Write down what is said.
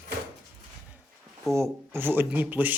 В одній площині.